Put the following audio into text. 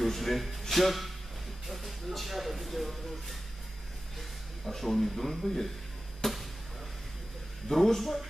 Ушли. Счет. Ничья победила дружба. А что, у них дружба есть? Дружба?